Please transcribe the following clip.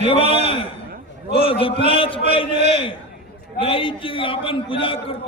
ठेवा, तो जपलाच पाहिजे. गाईची आपण पूजा करतो.